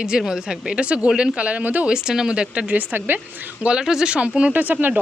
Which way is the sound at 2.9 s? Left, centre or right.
Right.